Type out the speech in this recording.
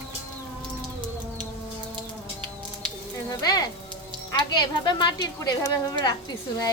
এভাবে আগে এভাবে মাটির কুড়ে এভাবে এভাবে রাখতিস।